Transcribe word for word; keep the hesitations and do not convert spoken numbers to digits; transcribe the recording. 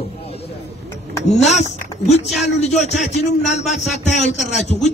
እና ውጭ ያሉ ልጆቻችንም ምናልባት ሳታዩ አልቀራችሁ።